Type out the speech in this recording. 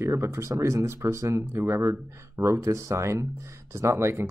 Here, but for some reason this person, whoever wrote this sign, does not like